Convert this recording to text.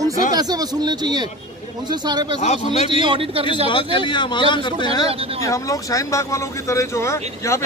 उनसे पैसे वसूलने चाहिए, उनसे सारे पैसे वसूलने चाहिए। ऑडिट करने जाते थे के लिए आमादा करते हैं कि हम लोग शाहीन बाग वालों की तरह जो है यहाँ पे।